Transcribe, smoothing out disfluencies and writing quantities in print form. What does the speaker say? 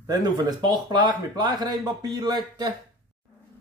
Dann auf ein Backblech mit Blechreinpapier legen.